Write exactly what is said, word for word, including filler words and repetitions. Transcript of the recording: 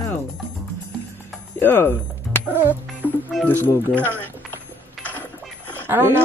Yeah. This little girl. I don't know.